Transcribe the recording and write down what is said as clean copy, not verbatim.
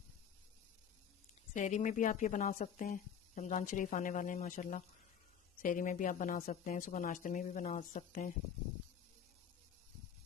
सहरी में भी आप ये बना सकते हैं, रमज़ान शरीफ आने वाले हैं माशाल्लाह, सहरी में भी आप बना सकते हैं, सुबह नाश्ते में भी बना सकते हैं।